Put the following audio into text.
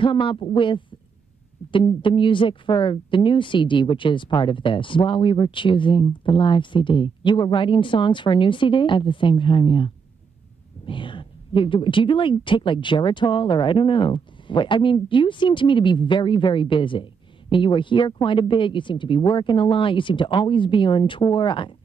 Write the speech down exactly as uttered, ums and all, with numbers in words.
Come up with the, the music for the new C D, which is part of this? While we were choosing the live C D. You were writing songs for a new C D? At the same time, yeah. Man. You, do, do you like take like Geritol or I don't know? What, I mean, you seem to me to be very, very busy. I mean, you were here quite a bit. You seem to be working a lot. You seem to always be on tour. I,